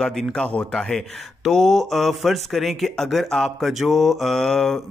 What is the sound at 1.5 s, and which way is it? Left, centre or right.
Speech, centre.